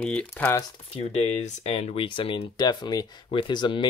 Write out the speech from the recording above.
The past few days and weeks. I mean, definitely with his amazing